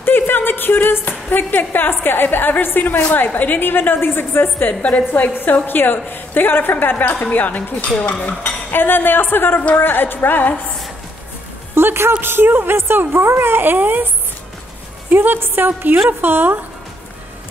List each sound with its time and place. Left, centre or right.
0.0 s a woman's voice: left
4.8 s a woman's voice: left
8.0 s cutlery: left
8.3 s a woman's voice: left
11.7 s a woman's voice: right
15.1 s speech: right